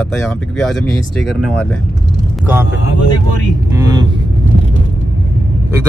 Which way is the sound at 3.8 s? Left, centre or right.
Centre.